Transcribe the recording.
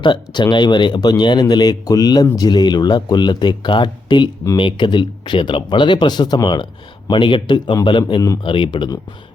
ചങ്ങായിമാരെ, അപ്പോൾ ഞാൻ ഇന്നലെ കൊല്ലം ജില്ലയിലുള്ള കൊല്ലത്തെ കാട്ടിൽ മേക്കതിൽ ക്ഷേത്രം വളരെ പ്രശസ്തമാണ്. മണികെട്ട് അമ്പലം എന്നും അറിയപ്പെടുന്നു.